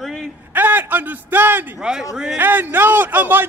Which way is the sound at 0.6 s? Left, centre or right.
Right.